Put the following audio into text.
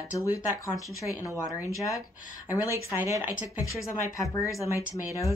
Dilute that concentrate in a watering jug. I'm really excited. I took pictures of my peppers and my tomatoes.